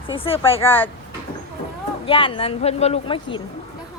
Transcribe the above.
ซื้อๆไปก็ ย่านนั้นเพิ่นบ่ลุกมากิน.